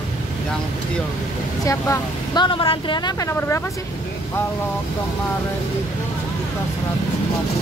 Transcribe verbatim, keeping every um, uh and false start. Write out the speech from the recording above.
Yang kecil gitu. Siap Bang. Bang, nomor antriannya sampai nomor berapa sih? Kalau kemarin itu sekitar seratus lima puluh.